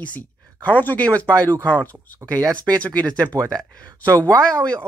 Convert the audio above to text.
Console gamers buy new consoles. Okay, that's basically the simple as that. So why are we